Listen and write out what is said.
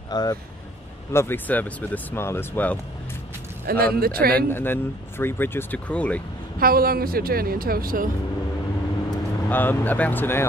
Lovely service with a smile as well. And then the train. And then Three Bridges to Crawley. How long was your journey in total? About an hour.